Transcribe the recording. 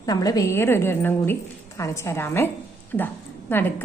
നമ്മൾ വേറൊരു എണ്ണം കൂടി കാണിച്ചു തരാമേ. ഇതാ നടുക്ക്.